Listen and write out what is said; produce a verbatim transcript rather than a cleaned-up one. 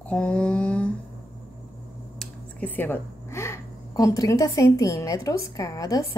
Com... Esqueci agora. Com trinta centímetros cada,